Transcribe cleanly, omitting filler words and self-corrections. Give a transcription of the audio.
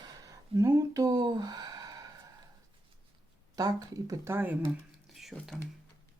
Ну, то так і питаємо, що там.